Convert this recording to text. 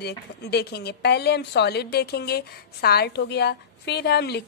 देखेंगे। पहले हम सॉलिड देखेंगे, साल्ट हो गया, फिर हम।